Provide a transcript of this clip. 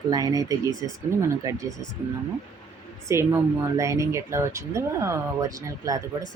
Line అయితే గీసేసుకుని మనం cut చేసేసుకున్నాము. సేమ్ లైనింగ్ ఎట్లా వచ్చిందో ఒరిజినల్ క్లాత్ కూడా.